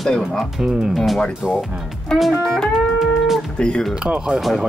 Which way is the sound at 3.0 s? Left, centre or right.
Centre.